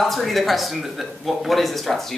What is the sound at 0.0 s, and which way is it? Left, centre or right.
Speech, centre.